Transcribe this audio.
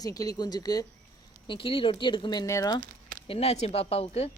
என் கிளி குஞ்சுக்கு, என் கிளி ரொட்டி எடுக்குமே நேரம். என்னாச்சு என் பாப்பாவுக்கு?